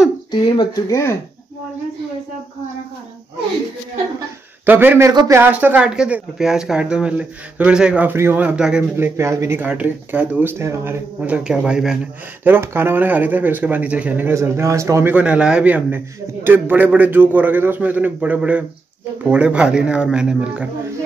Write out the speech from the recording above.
3 बज चुके हैं। तो फिर मेरे को प्याज तो काट के दे, तो प्याज काट दो मेरे लिए। तो फिर से एक फ्री हूँ अब जाके, मतलब एक प्याज भी नहीं काट रही। क्या दोस्त है हमारे, मतलब क्या भाई बहन है। चलो खाना वाना खा लेते हैं, फिर उसके बाद नीचे खेलने के लिए चलते हैं। आज टॉमी को नहलाया भी हमने, इतने बड़े बड़े जूक हो रखे थे उसमें, इतने बड़े बड़े फोड़े भाली ने और मैंने मिलकर।